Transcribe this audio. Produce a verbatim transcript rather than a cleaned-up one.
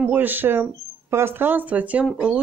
Больше пространства, тем лучше.